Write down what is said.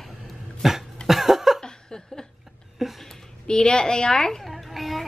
Do you know what they are?